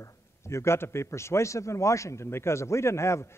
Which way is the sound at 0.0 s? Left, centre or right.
Left.